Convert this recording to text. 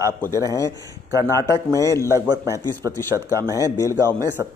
आपको दे रहे हैं। कर्नाटक में लगभग 35% कम है, बेलगांव में